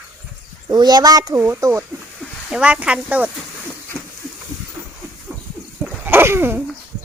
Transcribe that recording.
ดูยายวาดถูตูด ยายวาดคันตูด